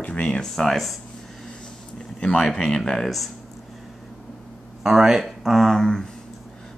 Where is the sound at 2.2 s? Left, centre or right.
Centre.